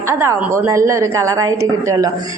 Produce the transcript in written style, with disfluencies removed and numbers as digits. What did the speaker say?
അതാവുമ്പോൾ നല്ലൊരു കളറായിട്ട് കിട്ടുമല്ലോ.